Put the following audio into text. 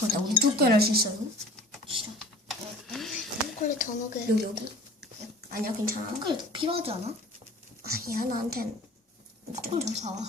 우리 쫓겨날 수 있어요? 싫어. 초콜릿 더 녹여. 여기 여기. 아니야, 괜찮아. 초콜릿 더 필요하지 않아? 아니야, 나한텐. 초콜릿 더 사와.